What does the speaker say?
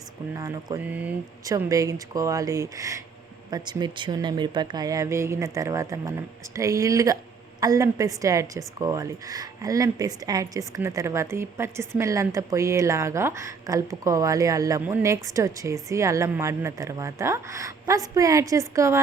చేసుకున్నాను. కొంచెం వేగించుకోవాలి. పచ్చిమిర్చి ఉన్న మిరపకాయ వేగిన తర్వాత మనం స్టైల్గా అల్లం పేస్ట్ యాడ్ చేసుకోవాలి. అల్లం పేస్ట్ యాడ్ చేసుకున్న తర్వాత ఈ పచ్చి స్మెల్ అంతా పోయేలాగా కలుపుకోవాలి అల్లము. నెక్స్ట్ వచ్చేసి అల్లం మాడిన తర్వాత పసుపు యాడ్ చేసుకోవాలి.